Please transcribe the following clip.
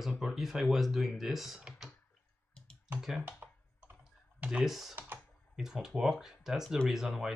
Example, if I was doing this, okay, this, it won't work. That's the reason why.